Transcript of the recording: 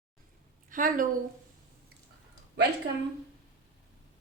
Hello, welcome.